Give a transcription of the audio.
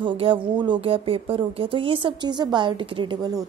हो गया, वूल हो गया, पेपर हो गया, तो ये सब चीज़ें बायोडिग्रेडेबल होती।